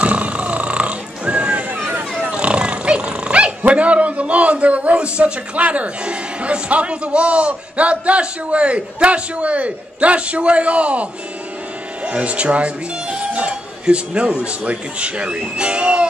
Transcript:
When out on the lawn there arose such a clatter, to the top of the wall, now dash away, dash away, dash away all, as dry leaves, his nose like a cherry.